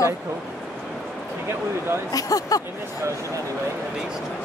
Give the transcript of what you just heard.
Okay, cool. You get all you guys in this version anyway, at least.